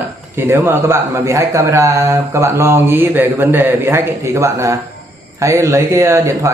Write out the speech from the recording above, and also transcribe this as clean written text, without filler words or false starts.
Thì nếu mà các bạn mà bị hack camera, các bạn lo nghĩ về cái vấn đề bị hack ấy, thì các bạn hãy lấy cái điện thoại.